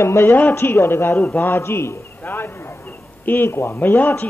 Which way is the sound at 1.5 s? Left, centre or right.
Left.